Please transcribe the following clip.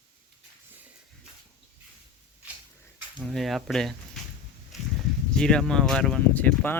હવે આપણે જીરામાં વારવાનું છે પાણી.